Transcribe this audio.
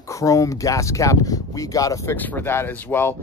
Chrome gas cap, we got a fix for that as well.